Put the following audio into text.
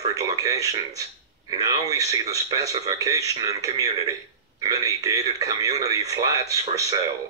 Locations. Now we see the specification and community. Many gated community flats for sale.